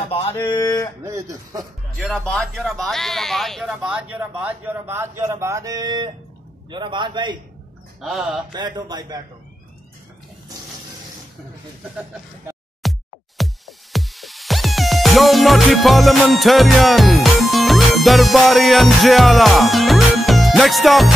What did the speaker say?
آباد۔ نہیں تے۔ جوہر آباد، جوہر آباد، جوہر آباد، جوہر آباد، جوہر آباد، جوہر آباد، جوہر آباد۔ جوہر آباد بھائی۔ ہاں۔ بیٹھو بھائی، بیٹھو۔ Yo, naughty parliamentarian, Darbari and Jiala. Next up.